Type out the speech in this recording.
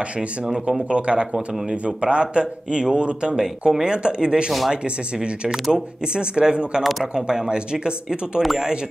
Ensinando como colocar a conta no nível prata e ouro também. Comenta e deixa um like se esse vídeo te ajudou e se inscreve no canal para acompanhar mais dicas e tutoriais de